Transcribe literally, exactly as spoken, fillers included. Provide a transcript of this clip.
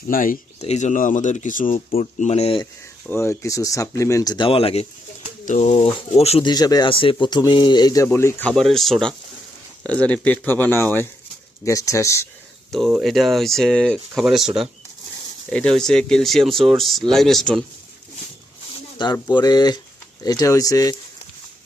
নাই, তো এই জন্য আমাদের কিছু মানে কিছু সাপ্লিমেন্ট দেওয়া লাগে। তো ওষুধ হিসাবে আছে প্রথমেই এইটা বলি খাবারের সোডা, জানি পেট ফাঁপা না হয়, গ্যাস ঠ্যাস। তো এটা হচ্ছে খাবারের সোডা। এটা হচ্ছে calcium source limestone. তারপরে এটা হচ্ছে।